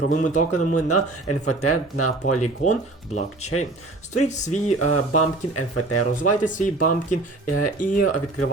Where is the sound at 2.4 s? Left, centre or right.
Left.